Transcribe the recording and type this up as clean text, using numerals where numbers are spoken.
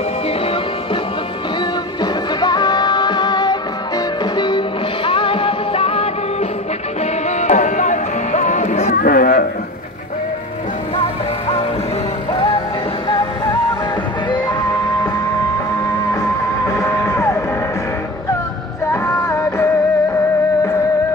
Yeah.